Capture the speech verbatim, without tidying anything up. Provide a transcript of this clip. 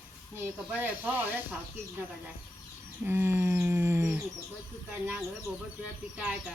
นี่ก็บ่ได้พ่อได้เขากินนะก็ได้ อืม ปีนี้ก็บ่คือกันนางเอ้ยบ่บ่เจอปีกายก็